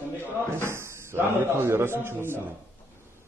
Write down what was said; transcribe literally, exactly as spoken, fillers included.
Այս երեք հարյուր երեսունչորսին է։